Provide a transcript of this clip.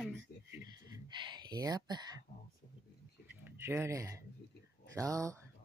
Yep. Sure did. So.